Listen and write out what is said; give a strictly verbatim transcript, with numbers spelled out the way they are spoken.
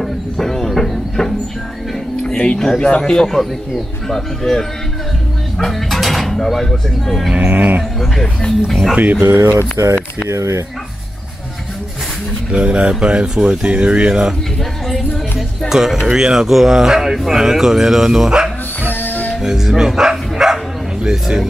You eat two piece of cake? Fuck up the cake. But today. Now I go sing so. Mm. People outside here we. Look like point fourteen, the rain uh, rain go on and come, you don't know. You see me? Blessing.